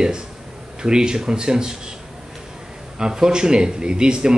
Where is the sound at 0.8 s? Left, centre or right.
Centre.